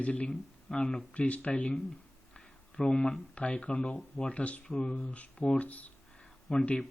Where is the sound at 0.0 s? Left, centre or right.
Left.